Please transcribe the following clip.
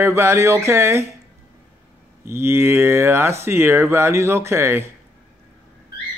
Everybody okay? Yeah, I see everybody's okay.